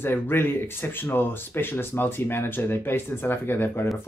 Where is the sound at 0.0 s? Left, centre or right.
Left.